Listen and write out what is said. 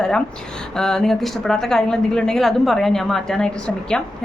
തരാം. നിങ്ങൾക്ക് ഇഷ്ടപ്പെടാത്ത കാര്യങ്ങൾ എന്തെങ്കിലും ഉണ്ടെങ്കിൽ അതും പറയാം, ഞാൻ മാറ്റാനായിട്ട് ശ്രമിക്കാം.